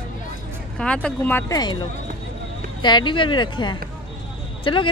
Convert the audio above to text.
कहाँ तक घुमाते हैं ये लोग। टेडी बेयर भी रखे हैं। चलो।